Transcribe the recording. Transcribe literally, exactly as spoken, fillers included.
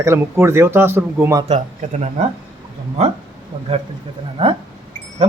సకల ముక్కోడి దేవతాస్వరూపం గోమాత కథనాన్న, అమ్మ బంగారు తల్లి కథనాన్న.